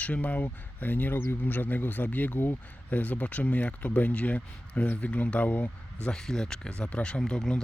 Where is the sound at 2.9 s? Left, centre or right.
Left.